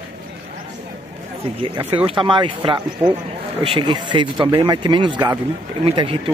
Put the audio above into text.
A feira hoje tá mais fraca um pouco. Eu cheguei cedo também, mas tem menos gado, né? Tem muita gente.